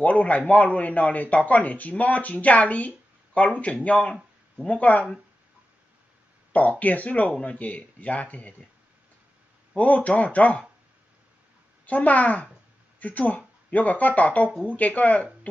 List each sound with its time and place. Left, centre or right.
0.0 s speech: left
6.8 s speech: left
9.8 s speech: left
11.8 s speech: left